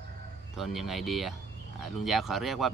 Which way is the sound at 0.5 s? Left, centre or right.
Centre.